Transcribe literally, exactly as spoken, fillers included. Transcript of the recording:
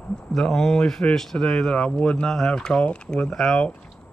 The only fish today that I would not have caught without